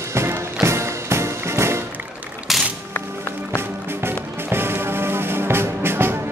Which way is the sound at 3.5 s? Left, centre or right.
Right.